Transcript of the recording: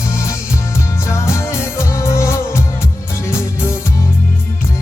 যায় গো সে প্রথম।